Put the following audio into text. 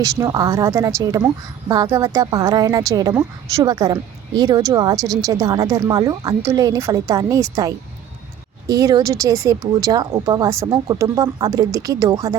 విష్ణు ఆరాధన చేయడము, భాగవత పారాయణ చేయడము శుభకరం. ఈరోజు ఆచరించే దాన ధర్మాలు అంతులేని ఫలితాన్ని ఇస్తాయి. ఈరోజు చేసే పూజ, ఉపవాసము కుటుంబం అభివృద్ధికి దోహదం.